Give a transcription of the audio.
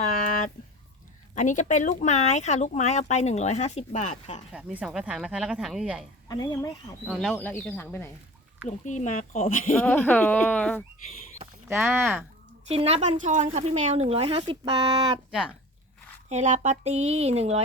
ท อันนี้จะเป็นลูกไม้ค่ะ ลูกไม้เอาไป150 บาทค่ะ ค่ะ มีสองกระถางนะคะ แล้วกระถางใหญ่ อันนั้นยังไม่ขาย ๆอ๋อแล้วอีกกระถางไปไหน หลวงพี่มาขอไป โอ้โหจ้า ชินนะบัญชรค่ะพี่แมว150 บาท จ้า เทลาปาตี